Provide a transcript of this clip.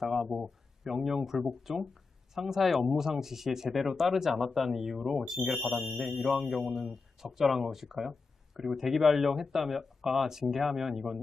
뭐 명령 불복종, 상사의 업무상 지시에 제대로 따르지 않았다는 이유로 징계를 받았는데 이러한 경우는 적절한 것일까요? 그리고 대기발령했다가 징계하면 이건